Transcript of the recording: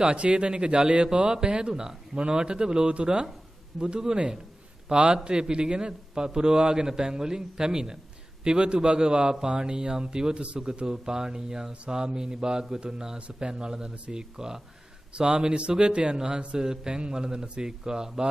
අචේතනික ජලය පවා පැහැදුනා. මොනවටද? ලෝතුරා බුදු ගුණයට. පාත්‍රය පිළිගෙන පුරවාගෙන පැන් වලින් පැමිණ පිවතු භගවා පානීයම් පිවතු සුගතෝ පානීයම්. ස්වාමීනි භාග්‍යවතුන් වහන්සේ පැන් වළඳන සේක්වා. ස්වාමීනි සුගතයන් වහන්සේ පැන් වළඳන සේක්වා.